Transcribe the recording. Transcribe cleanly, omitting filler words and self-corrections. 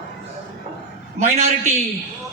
Minority.